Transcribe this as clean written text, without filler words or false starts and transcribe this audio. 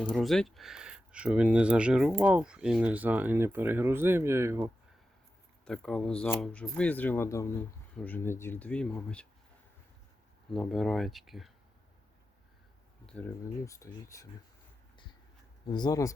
Грузить, що він не зажирував і не перегрузив я його. Така лоза вже визріла давно, вже неділь дві, мабуть. Набирає тільки деревину, стоїть собі. Зараз.